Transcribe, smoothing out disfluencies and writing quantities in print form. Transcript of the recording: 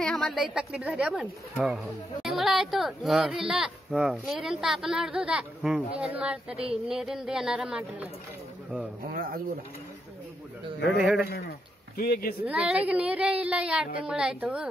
आम्हाला लई तकलीफ झाली म्हण. ತಿಂಗಳಾಯ್ತು ನೀರಿಲ್ಲ, ನೀರಿನ ತಾಪ ನಡ್ದದ. ಏನ್ ಮಾಡ್ತೀರಿ? ನೀರಿಂದ ಏನಾರ ಮಾಡ್ರಲ್ಲ. ಹೇಳಿ ಹೇಳಿ. ನಳಿಗೆ ನೀರೇ ಇಲ್ಲ, 2 ತಿಂಗಳಾಯ್ತು.